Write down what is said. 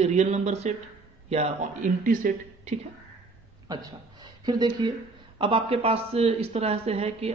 Real number set या empty set, ठीक है। अच्छा, फिर देखिए अब आपके पास इस तरह से है कि।